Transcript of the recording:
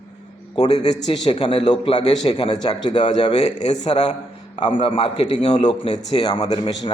করে দিচ্ছি, সেখানে লোক লাগে, সেখানে চাকরি দেওয়া যাবে। এছাড়া আমরা মার্কেটিংয়েও লোক নিচ্ছি। আমাদের মেশিন।